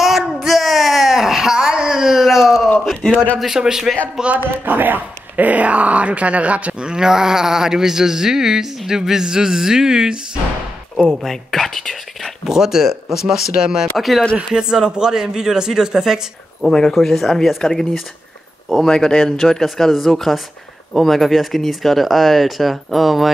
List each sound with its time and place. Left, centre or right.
0.4 s a sound: centre
2.9 s a man's voice: centre
3.4 s speech: centre
4.6 s speech: right
6.9 s speech: centre
11.2 s speech: centre
12.4 s speech: centre
13.9 s speech: centre
14.3 s speech: centre
16.7 s speech: centre